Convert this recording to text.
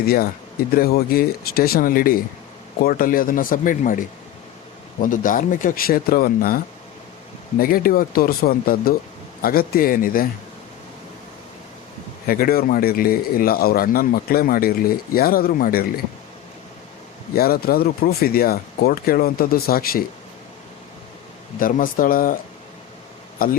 ಇದೆಯಾ? ಇದ್ದರೆ ಹೋಗಿ ಸ್ಟೇಷನಲ್ಲಿ ಇಡಿ, ಕೋರ್ಟಲ್ಲಿ ಅದನ್ನು ಸಬ್ಮಿಟ್ ಮಾಡಿ. ಒಂದು ಧಾರ್ಮಿಕ ಕ್ಷೇತ್ರವನ್ನು ನೆಗೆಟಿವ್ ಆಗಿ ತೋರಿಸುವಂಥದ್ದು ಅಗತ್ಯ ಏನಿದೆ? ಹೆಗಡೆಯವ್ರು ಮಾಡಿರಲಿ, ಇಲ್ಲ ಅವ್ರ ಅಣ್ಣನ ಮಕ್ಕಳೇ ಮಾಡಿರಲಿ, ಯಾರಾದರೂ ಮಾಡಿರಲಿ, ಯಾರ ಹತ್ರ ಆದರೂ ಪ್ರೂಫ್ ಇದೆಯಾ? ಕೋರ್ಟ್ ಕೇಳುವಂಥದ್ದು ಸಾಕ್ಷಿ. ಧರ್ಮಸ್ಥಳ ಅಲ್ಲಿ.